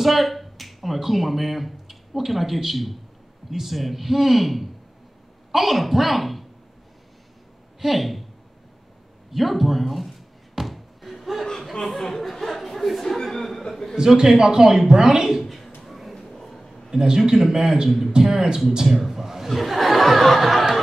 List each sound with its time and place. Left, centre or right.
0.0 s speech: centre
7.8 s speech: centre
9.3 s speech: centre
10.5 s slam: centre
11.7 s speech: centre
13.9 s speech: centre
15.4 s a sound: centre
16.2 s a sound: centre
16.9 s speech: centre
18.9 s a sound: centre